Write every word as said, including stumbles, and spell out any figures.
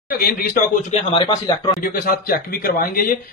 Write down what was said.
Again restock हो चुके हैं हमारे पास, इलेक्ट्रॉनिक वीडियो के साथ चेक भी करवाएंगे ये।